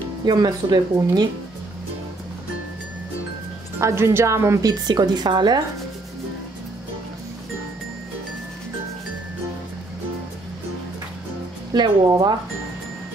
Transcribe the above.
Io ho messo due pugni. Aggiungiamo un pizzico di sale. Le uova.